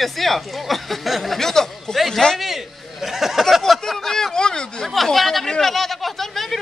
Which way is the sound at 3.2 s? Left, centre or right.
Centre.